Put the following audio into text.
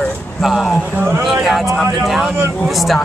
Knee pads up and down, the stock.